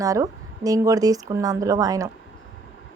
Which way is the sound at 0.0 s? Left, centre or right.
Centre.